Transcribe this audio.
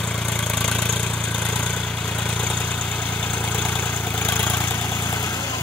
(no speech)